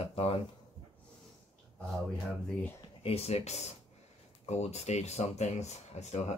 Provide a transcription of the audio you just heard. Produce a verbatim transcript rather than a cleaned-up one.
On. Uh, we have the ASICS Gold Stage somethings. I still have.